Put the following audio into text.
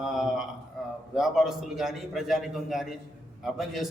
వ్యాపారస్తులు కానీ ప్రజానికం కానీ అర్థం చేసుకు.